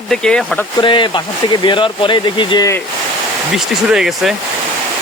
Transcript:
দিকে হঠাৎ করে বাসার থেকে বের হওয়ার পরেই দেখি যে বৃষ্টি শুরু হয়ে গেছে।